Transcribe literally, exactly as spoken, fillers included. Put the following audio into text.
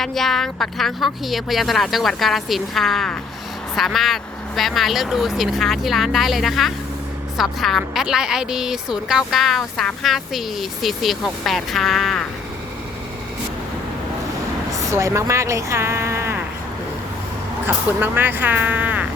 การยางปากทางห้องเฮียงพยางตลาดจังหวัดกาฬสินธุ์ค่ะ สามารถแวะมาเลือกดูสินค้าที่ร้านได้เลยนะคะ สอบถาม add ไลน์ ไอ ดี ศูนย์ เก้า เก้า สาม ห้า สี่ สี่ สี่ หก แปด ค่ะ สวยมาก ๆ เลยค่ะ ขอบคุณมาก ๆ ค่ะ